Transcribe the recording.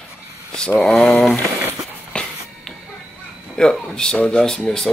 So, yep, I just showed y'all some.